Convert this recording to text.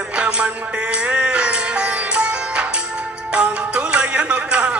అంటే పంతుల ఎనుక.